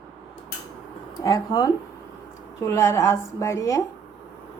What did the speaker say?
এখন চুলার আঁচ বাড়িয়ে।